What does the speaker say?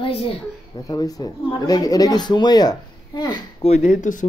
ব্যথা পাইছে? এটা কি সুমাইয়া? হ্যাঁ। কই দেখি তো।